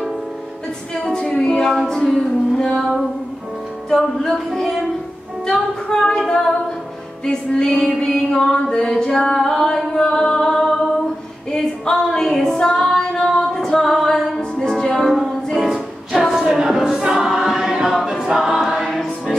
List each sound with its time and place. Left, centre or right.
1.0 s a capella: centre
2.0 s music: centre
4.5 s music: centre
5.5 s singing: centre
7.2 s music: centre
7.8 s singing: centre
11.5 s a sound: centre
12.3 s female singing: centre
14.6 s music: centre
15.5 s music: centre
17.0 s choir: centre